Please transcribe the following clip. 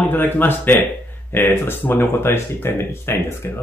いただきまして、ちょっと質問にお答えしていきたいんですけれど。